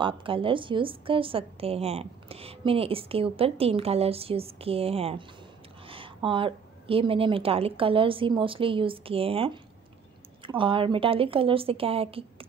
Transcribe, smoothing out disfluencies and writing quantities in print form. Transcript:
आप colours use कर सकते हैं। मैंने इसके ऊपर 3 कलर्स यूज़ किए हैं और ये मैंने मेटालिक कलर्स ही मोस्टली यूज़ किए हैं। और मेटालिक कलर से क्या है कि